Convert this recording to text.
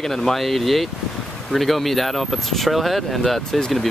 And my 88. We're gonna go meet Adam up at the trailhead, and today's gonna be